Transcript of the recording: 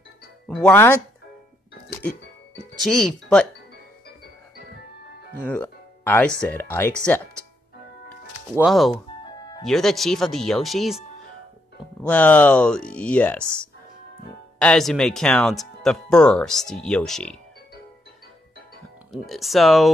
What? Chief, but... I said I accept. Whoa. You're the chief of the Yoshis? Well, yes. As you may count, the first Yoshi. So...